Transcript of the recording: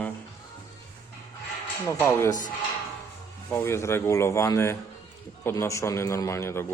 No wał jest regulowany, podnoszony normalnie do góry.